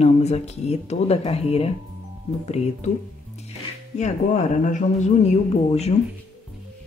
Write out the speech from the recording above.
Terminamos aqui toda a carreira no preto. E agora, nós vamos unir o bojo.